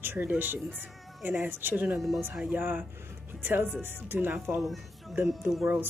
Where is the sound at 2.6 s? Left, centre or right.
Right.